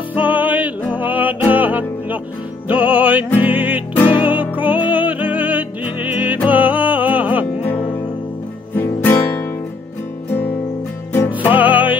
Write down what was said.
Fai la nanna, dormi tu cuore di mamma. Fai.